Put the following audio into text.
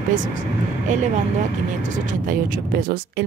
pesos, elevando a 588 pesos el